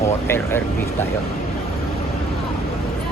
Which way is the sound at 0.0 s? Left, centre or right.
Centre.